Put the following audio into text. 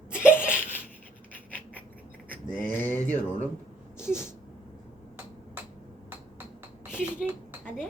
Ne diyor oğlum? Şişlik. Hadi.